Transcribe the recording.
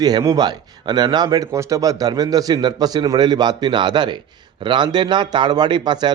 હેમુભાઈ અને અનામ head constable Dharmendrasinh નરપતસિંહને મળેલી બાતમીના આધારે રાંદેરના તાડવાડી પાસે.